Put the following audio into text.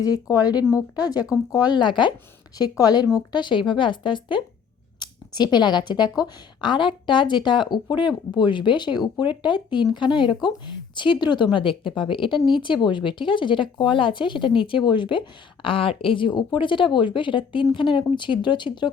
যে কলের মুখটা যেরকম কল লাগায় সেই কলের মুখটা সেইভাবে আস্তে আস্তে চেপে লাগাচ্ছে। দেখো আর একটা যেটা উপরে বসবে সেই উপরেরটায় তিনখানা এরকম ছিদ্র তোমরা দেখতে পাবে, এটা নিচে বসবে, ঠিক আছে? যেটা কল আছে সেটা নিচে বসবে, আর এই যে উপরে যেটা বসবে সেটা তিনখানা এরকম ছিদ্র ছিদ্র।